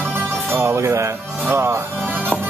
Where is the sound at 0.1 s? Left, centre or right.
Right.